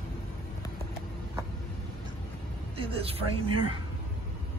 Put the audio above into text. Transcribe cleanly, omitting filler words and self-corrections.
See this frame here?